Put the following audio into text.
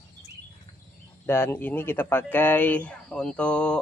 Dan ini kita pakai untuk